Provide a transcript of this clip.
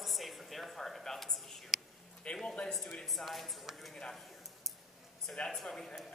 To say from their heart about this issue. They won't let us do it inside, so we're doing it out here. So that's why we have.